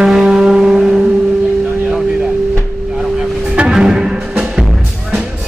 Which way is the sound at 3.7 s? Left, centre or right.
Centre.